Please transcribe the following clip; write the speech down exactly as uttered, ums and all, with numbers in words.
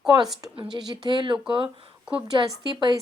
Cost, म्हणजे जिथे लोक खूप जास्ती पैसे.